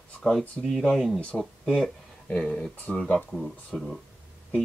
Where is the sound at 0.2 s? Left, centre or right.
Centre.